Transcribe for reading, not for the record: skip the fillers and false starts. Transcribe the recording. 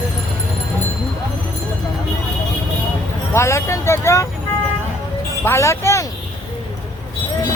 ভালো আছেন চাচা? ভালো আছেন?